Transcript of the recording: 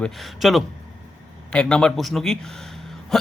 চলো, 1 নম্বর প্রশ্ন কি?